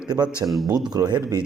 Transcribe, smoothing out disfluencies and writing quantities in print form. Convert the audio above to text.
দেখতে পাচ্ছেন বুধ গ্রহের।